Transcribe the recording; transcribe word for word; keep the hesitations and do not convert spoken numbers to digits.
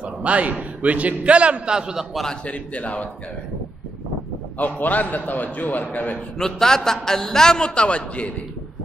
فرمایي وی چې کلم تاسو د قرآن شریف تلاوت کوئ او قرآن له توجه ورکوئ، نو تا ته الله متوجه دی.